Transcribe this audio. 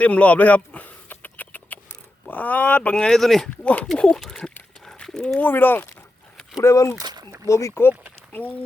ต็มรอบเลยครับ ปาดบังไงตัวนี้ว้าว โอ้พี่น้อง ผู้ใดมันบ่มีกบโอ้